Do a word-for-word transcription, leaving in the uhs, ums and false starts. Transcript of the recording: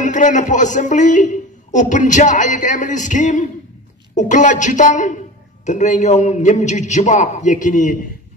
Kren po assembly u penja ay ke M L A scheme u kela jutang tenreng yong nyem ju jubab ye kini.